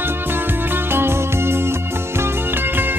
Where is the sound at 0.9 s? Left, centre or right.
Right.